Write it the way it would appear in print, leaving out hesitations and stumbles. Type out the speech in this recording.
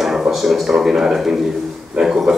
Una passione straordinaria, quindi ecco.